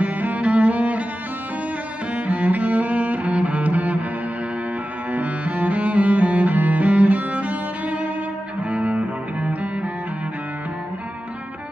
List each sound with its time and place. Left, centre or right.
0.0 s cello: right
2.1 s cello: right
5.1 s cello: right
8.6 s music: right